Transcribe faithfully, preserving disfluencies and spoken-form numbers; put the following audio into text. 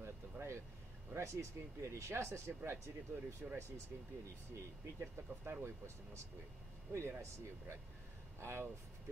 Это, в, в Российской империи. Сейчас, если брать территорию всю Российской империи, всей, Питер только второй после Москвы. Ну или Россию брать. А в